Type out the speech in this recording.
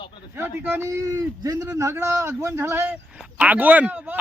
या ठिकाणी जयेंद्र नागडा आगमन झाला आहे. आगवण.